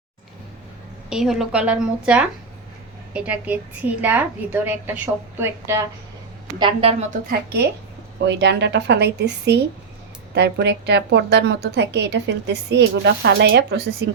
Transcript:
এই হলো কলার মোচা। এটাকে ছিলা, ভিতরে একটা শক্ত একটা ডান্ডার মতো থাকে, ওই ডান্ডাটা ফালাইতেছি। তারপরে একটা পর্দার মতো থাকে, এটা ফেলতেছি। এগুলা ফালাইয়া প্রসেসিং।